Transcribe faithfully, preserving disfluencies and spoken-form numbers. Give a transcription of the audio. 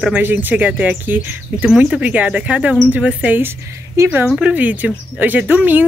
Pra mais gente chegar até aqui. Muito, muito obrigada a cada um de vocês. E vamos pro vídeo. Hoje é domingo.